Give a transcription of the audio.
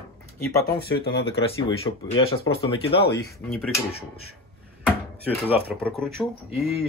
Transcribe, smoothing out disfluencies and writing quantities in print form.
И потом все это надо красиво еще... Я сейчас просто накидал и их не прикручивал еще. Все это завтра прокручу и